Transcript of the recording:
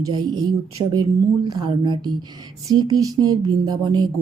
এই উৎসবের মূল ধারণাটি শ্রীকৃষ্ণের বৃন্দাবনে।